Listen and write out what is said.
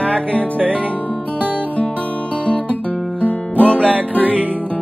I can take. Wolf Black Creek.